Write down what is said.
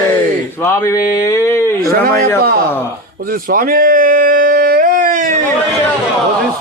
స్వామివే శరణమయ్యప్ప. శ్రీ స్వామి.